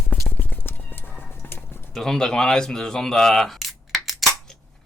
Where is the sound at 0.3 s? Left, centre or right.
Left.